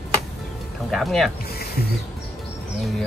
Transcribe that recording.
Thông cảm nha.